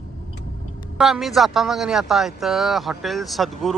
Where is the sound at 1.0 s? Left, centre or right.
Centre.